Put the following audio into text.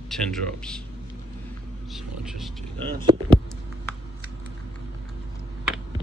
10 drops. So I'll just do that.